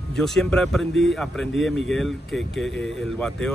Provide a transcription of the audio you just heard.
Yo siempre aprendí de Miguel que el bateo.